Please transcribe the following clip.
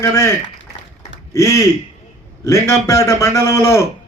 ఈ లింగంపేట మండలంలో